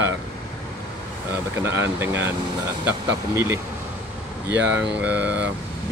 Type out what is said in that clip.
Berkenaan dengan daftar pemilih yang